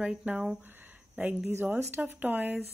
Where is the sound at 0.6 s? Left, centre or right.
Right.